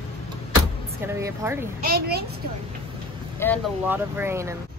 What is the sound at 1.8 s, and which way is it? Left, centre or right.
Speech, right.